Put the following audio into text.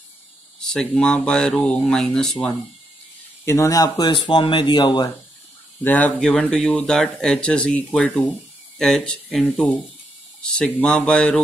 Sigma by rho minus 1. इन्होंने आपको इस फॉर्म में दिया हुआ है। They have given to you that h is equal to h into sigma by rho.